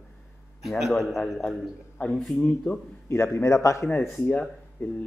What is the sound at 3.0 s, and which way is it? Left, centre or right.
Speech, left.